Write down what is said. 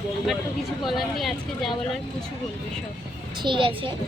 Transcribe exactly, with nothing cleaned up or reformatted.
আমার তো কিছু বলার নেই আজকে, যা বলার কিছু বলবে সব। ঠিক আছে।